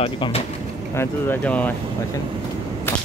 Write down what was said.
就关门。来，这是在叫我先。